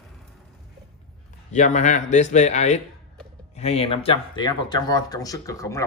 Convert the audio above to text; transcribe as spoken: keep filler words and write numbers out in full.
Yamaha đê ét pê a ích hai nghìn năm trăm, điện áp một trăm vôn, công suất cực khủng là.